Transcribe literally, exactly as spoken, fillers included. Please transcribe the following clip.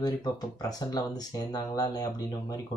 பேர் இப்போ இப்போ ப்ரெசென்ட்டில் வந்து சேர்ந்தாங்களா இல்லை அப்படின்ற மாதிரி.